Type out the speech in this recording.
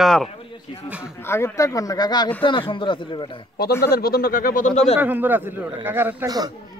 আগেরটা কর না কাকা, আগেরটা না সুন্দর আছিল বেটা। প্রথমটা দেন, প্রথমটা কাকা, প্রথমটা দেন। সুন্দর আছিল বেটা কাকা, আরেকটা কর।